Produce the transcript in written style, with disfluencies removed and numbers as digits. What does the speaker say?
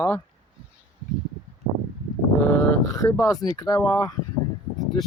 Chyba zniknęła w